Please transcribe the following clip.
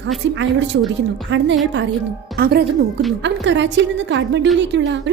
കാസിം അയാളോട് ചോദിക്കുന്നു. ആണെന്ന് അയാൾ പറയുന്നു. അവർ അത് നോക്കുന്നു. അവൻ കറാച്ചിയിൽ നിന്ന് കാഠ്മണ്ഡുവിലേക്കുള്ള ഒരു